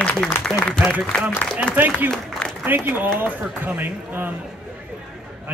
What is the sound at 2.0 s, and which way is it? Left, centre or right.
Speech, right.